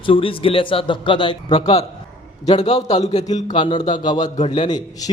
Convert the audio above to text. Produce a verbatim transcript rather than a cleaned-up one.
चोरीस गेल्याचा धक्कादायक प्रकार जळगाव तालुक्यातील कानळदा गावात घडल्याने.